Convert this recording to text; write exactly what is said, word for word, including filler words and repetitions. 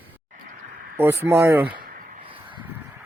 Ось маю.